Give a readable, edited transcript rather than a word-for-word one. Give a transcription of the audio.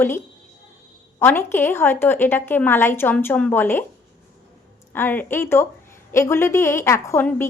বলি, অনেকে হয়তো এটাকে মালাই চমচম বলে। আর এই তো এগুলো দিয়েই এখন।